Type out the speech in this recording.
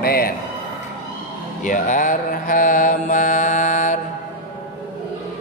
Ya arhamar.